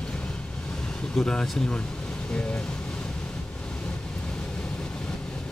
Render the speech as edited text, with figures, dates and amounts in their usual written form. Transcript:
Got good height anyway. Yeah.